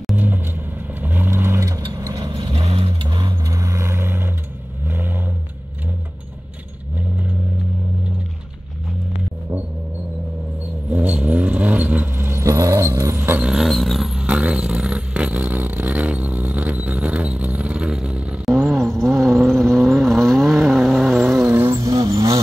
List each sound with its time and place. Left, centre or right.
0.1 s vehicle: right
1.7 s vehicle: right
7.0 s vehicle: right
10.9 s vehicle: centre
12.1 s vehicle: right
12.4 s vehicle: right
13.1 s a sound: right
13.6 s vehicle: centre
14.1 s a sound: centre
18.0 s vehicle: centre
18.4 s vehicle: centre
21.6 s vehicle: right